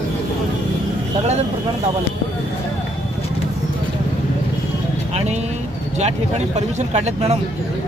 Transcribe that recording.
सगळ्याजण प्रकरण दावा आणि ज्या ठिकाणी परमिशन काढलेत मॅडम.